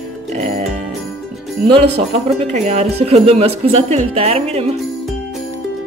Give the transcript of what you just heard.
Non lo so, fa proprio cagare secondo me, scusate il termine, ma.